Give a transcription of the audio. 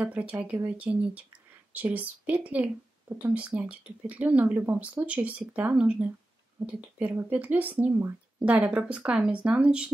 Протягиваете нить через петли, потом снять эту петлю, но в любом случае всегда нужно вот эту первую петлю снимать. Далее пропускаем изнаночную.